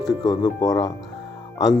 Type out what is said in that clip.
வந்து போகிறான். அந்த.